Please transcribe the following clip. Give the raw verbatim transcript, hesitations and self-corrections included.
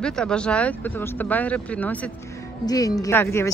Любят, обожают, потому что байеры приносят деньги. Так, девочки.